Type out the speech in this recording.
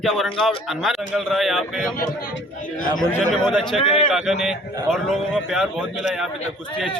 वरणगाव हनुमान। दंगल रहा यहाँ पे, आयोजन भी बहुत अच्छा करे काका ने और लोगों का प्यार बहुत मिला यहाँ पे। कुश्ती अच्छी।